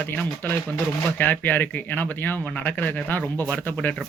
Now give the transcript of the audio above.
பார்த்தீங்கன்னா முத்தழகுக்கு வந்து ரொம்ப ஹாப்பியாக இருக்குது. ஏன்னா பார்த்தீங்கன்னா அவன் நடக்கிறதுக்கு தான் ரொம்ப வருத்தப்பட்டுட்டு.